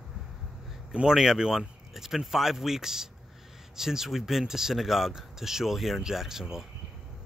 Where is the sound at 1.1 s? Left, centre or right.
Centre.